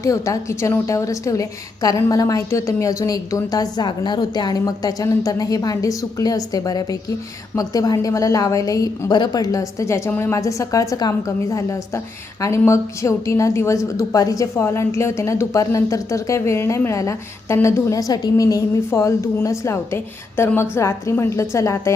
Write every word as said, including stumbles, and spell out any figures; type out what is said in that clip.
ठेवता किचन ओट्यावरच ठेवले, कारण मला माहिती होतं मी अजून एक दोन तास जागणार होते आणि मग त्याच्यानंतर ना हे भांडे सुकले असते बऱ्यापैकी, मग ते भांडे मला लावायलाही बरं पडलं असतं, ज्याच्यामुळे माझं सकाळचं काम कमी झालं असतं. आणि मग शेवटी ना दिवस दुपारी जे फॉल आणले होते ना, दुपारनंतर तर काही वेळ नाही मिळाला त्यांना धुण्यासाठी, मी नेहमी फॉल धुवूनच लावते. तर मग रात्री म्हटलं चला आता.